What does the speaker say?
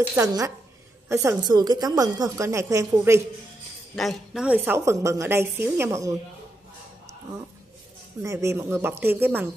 Sần á, hơi sần sùi cái cán bần thôi. Con này khoen Fuji. Đây, nó hơi xấu phần bần ở đây xíu nha mọi người. Đó. Này vì mọi người bọc thêm cái bằng.